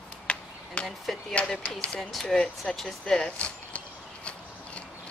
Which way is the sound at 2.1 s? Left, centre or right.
Centre.